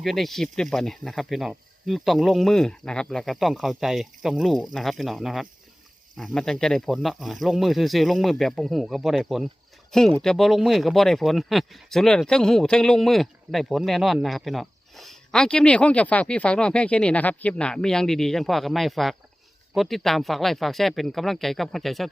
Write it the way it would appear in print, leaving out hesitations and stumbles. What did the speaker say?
อยู่ในคลิปด้วยบ่เนี่ยนะครับ พี่น้องต้องลงมือนะครับ แล้วก็ต้องเข้าใจต้องรู้นะครับ พี่น้องนะครับ มันจึงจะได้ผลเนาะลงมือซื่อๆลงมือแบบบ่ฮู้ก็บ่ได้ผลฮู้แต่บ่ลงมือก็บ่ได้ผล สุดเลยทั้งฮู้ทั้งลงมือได้ผลแน่นอนนะครับพี่น้อง คลิปนี้คงจะฝากพี่ฝากน้องเพียงแค่นี้นะครับคลิปหน้ามีหยังดีๆจังพ้อกันใหม่ฝาก กดติดตามฝากไลค์ฝากแชร์เป็นกำลังใจกับคนใจชาว